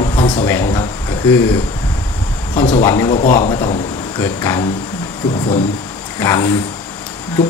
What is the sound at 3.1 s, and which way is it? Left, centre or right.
Speech, left.